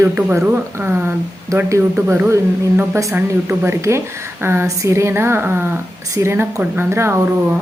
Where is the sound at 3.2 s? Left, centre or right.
Right.